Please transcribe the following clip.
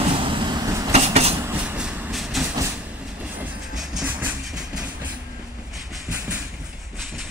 (no speech)